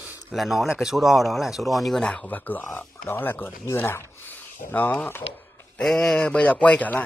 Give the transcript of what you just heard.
Là nó là cái số đo đó là số đo như thế nào và cửa đó là cửa như thế nào. Đó. Thế bây giờ quay trở lại.